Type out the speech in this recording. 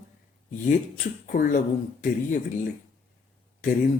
ஏற்றுக்கொள்ளவும் தெரியவில்லை. தெரிந்த.